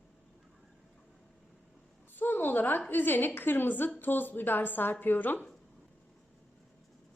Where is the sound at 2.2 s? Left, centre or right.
Left.